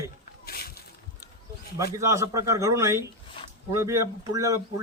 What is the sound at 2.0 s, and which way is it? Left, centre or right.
Speech, centre.